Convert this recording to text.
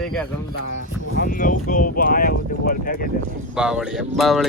અમને ઉભો ઉભો આયા હોતે બોલ ફેંકે દે. બાવળી બાવળી.